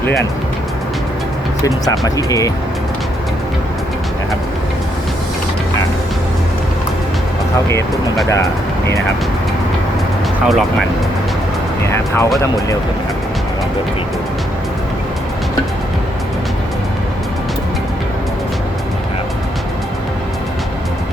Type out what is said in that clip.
เลื่อน ขึ้นสับมาที่ A นะครับ พอเข้า A ปุ๊บมันก็จะนี่นะครับ เข้าล็อกมัน นี่ฮะเพลาก็จะหมุนเร็วขึ้นครับลองเปิดฟีดดู ครับ